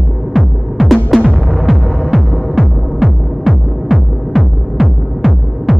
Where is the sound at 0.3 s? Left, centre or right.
Centre.